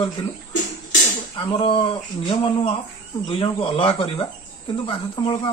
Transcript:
କରିଥିଲୁ। ଆମର ନିୟମ ନୁହଁ ଦୁଇ ଜଣଙ୍କୁ ଅଲଗା କରିବା, କିନ୍ତୁ ବାଧ୍ୟତାମୂଳକ।